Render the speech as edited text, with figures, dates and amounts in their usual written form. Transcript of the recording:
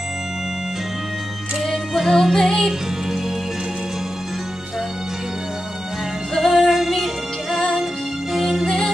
It well may be that we will never meet again in this.